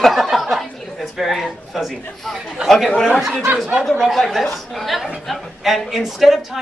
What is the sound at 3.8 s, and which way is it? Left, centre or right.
A woman's voice, centre.